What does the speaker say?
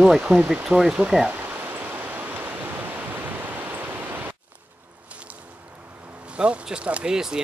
Enjoy Queen Victoria's Lookout. Well, just up here is the